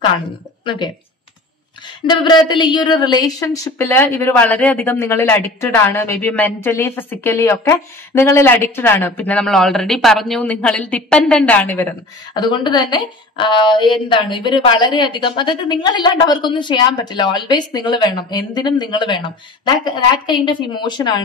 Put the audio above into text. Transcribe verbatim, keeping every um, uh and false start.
കാണുന്നത്. ഓക്കെ, എന്റെ അഭിപ്രായത്തിൽ ഈ ഒരു റിലേഷൻഷിപ്പിൽ ഇവർ വളരെയധികം നിങ്ങളിൽ അഡിക്റ്റഡ് ആണ്. May be mentally, physically ഒക്കെ നിങ്ങളിൽ അഡിക്റ്റഡ് ആണ്. പിന്നെ നമ്മൾ ഓൾറെഡി പറഞ്ഞു, നിങ്ങളിൽ ഡിപ്പെൻഡന്റ് ആണ് ഇവരെന്ന്. അതുകൊണ്ട് തന്നെ എന്താണ്, ഇവര് വളരെയധികം, അതായത് നിങ്ങളില്ലാണ്ട് അവർക്കൊന്നും ചെയ്യാൻ പറ്റില്ല. ഓൾവേസ് നിങ്ങൾ വേണം, എന്തിനും നിങ്ങൾ വേണം. That kind of emotion ആണ്.